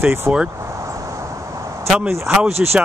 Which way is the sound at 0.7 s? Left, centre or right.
Right.